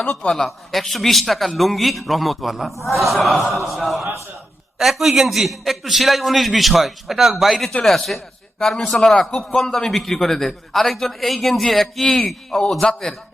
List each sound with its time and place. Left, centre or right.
0.3 s a man's voice: centre